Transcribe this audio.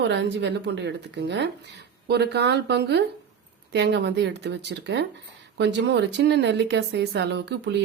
ஒரு 5 வெள்ளைப்பூண்டு எடுத்துக்கோங்க. ஒரு 1/4 பங்கு தேங்காய் வந்து எடுத்து வச்சுருக்கேன். கொஞ்சமாக ஒரு சின்ன நெல்லிக்காய் சைஸ் அளவுக்கு புளி.